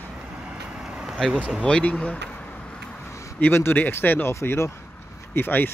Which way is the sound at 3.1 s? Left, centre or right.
Left.